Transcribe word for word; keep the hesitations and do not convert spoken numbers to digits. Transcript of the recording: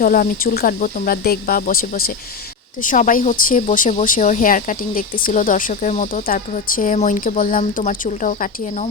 চলো আমি চুল কাটবো, তোমরা দেখবা বসে বসে। তো সবাই হচ্ছে বসে বসে ওর হেয়ার কাটিং দেখতেছিল দর্শকের মতো। তারপর হচ্ছে মইনকে বললাম তোমার চুলটাও কাটিয়ে নাও।